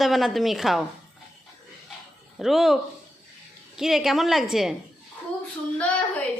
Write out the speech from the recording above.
হবে না, তুমি খাও। রূপ, কী রে, কেমন লাগছে? খুব সুন্দর হয়েছে।